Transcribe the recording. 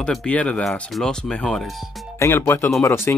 No te pierdas los mejores. En el puesto número 5.